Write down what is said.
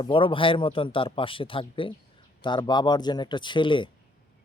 বড় ভাইয়ের মতন তার পাশে থাকবে, তার বাবার যেন একটা ছেলে।